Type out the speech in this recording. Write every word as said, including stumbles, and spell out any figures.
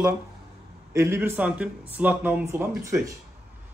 Olan elli bir santim slug namlusu olan bir tüfek.